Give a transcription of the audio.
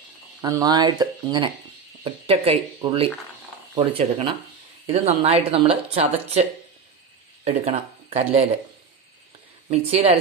നന്നായിട്ട് ഇങ്ങനെ ഒറ്റക്കൈ ഉള്ളി പൊളിച്ചെടുക്കണം. ഇത് നന്നായിട്ട് നമ്മൾ ചതച്ച് എടുക്കണം കല്ലേൽ. മിക്സിയിൽ.